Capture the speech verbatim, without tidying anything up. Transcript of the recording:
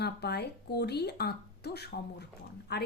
পায়ে করি আত্মসমর্পণ। আর।